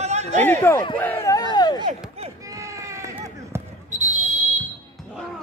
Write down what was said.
Benito.